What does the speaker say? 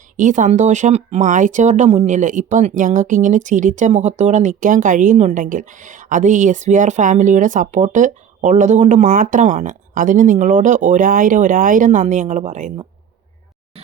ഈ സന്തോഷം മായ്ച്ചവരുടെ മുന്നിൽ ഇപ്പം ഞങ്ങൾക്കിങ്ങനെ ചിരിച്ച മുഖത്തോടെ നിൽക്കാൻ കഴിയുന്നുണ്ടെങ്കിൽ അത് ഈ SVR ഫാമിലിയുടെ സപ്പോർട്ട് ഉള്ളത് കൊണ്ട് മാത്രമാണ്. അതിന് നിങ്ങളോട് ഒരായിരം ഒരായിരം നന്ദി ഞങ്ങൾ പറയുന്നു.